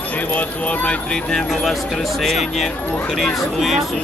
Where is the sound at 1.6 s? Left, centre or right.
Centre.